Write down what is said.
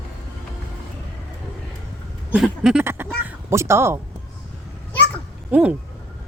멋있다. 응.